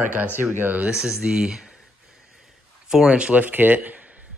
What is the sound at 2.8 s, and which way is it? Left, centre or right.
Speech, centre.